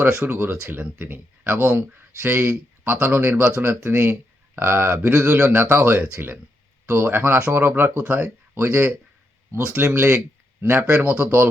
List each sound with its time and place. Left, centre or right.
0.3 s speech: right
9.8 s speech: right